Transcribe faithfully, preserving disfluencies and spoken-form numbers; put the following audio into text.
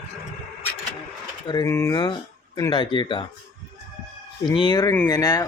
Ring ഉണ്ടാക്കിയിട്ടാ. ഇനി ഈ റിങ്ങിനെ.